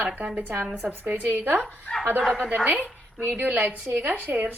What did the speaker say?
മറക്കാണ്ട് channel subscribe ചെയ്യുക. അതോടൊപ്പം തന്നെ വീഡിയോ ലൈക്ക് ചെയ്യുക, ഷെയർ.